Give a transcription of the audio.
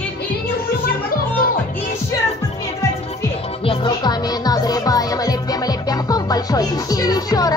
И длиннющую морковку. И еще раз быстрее, давайте быстрее. Снег руками нагребаем, лепим, лепим ком большой. И еще раз.